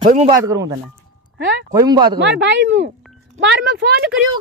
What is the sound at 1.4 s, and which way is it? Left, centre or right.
Speech, right.